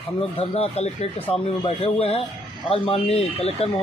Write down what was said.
हम लोग धरना कलेक्ट्रेट के सामने में बैठे हुए हैं। आज माननीय कलेक्टर।